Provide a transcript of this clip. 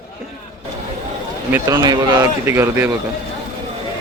मित्रांनो, हे बघा किती गर्दी आहे बघा.